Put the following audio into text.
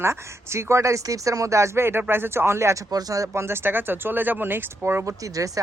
না, 3/4 স্লিভসের মধ্যে আসবে। এটার প্রাইস হচ্ছে অনলি 850 টাকা। তো চলে যাবো নেক্সট পরবর্তী ড্রেসে।